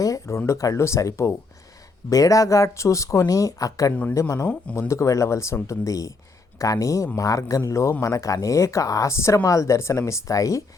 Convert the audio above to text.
రెండు కళ్ళు సరిపోవు. భేడాఘాట్ చూసుకొని అక్కడి నుండి మనం ముందుకు వెళ్ళవలసి ఉంటుంది. కానీ మార్గంలో మనకు అనేక ఆశ్రమాలు దర్శనమిస్తాయి.